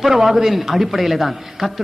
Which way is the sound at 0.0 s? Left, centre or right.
Centre.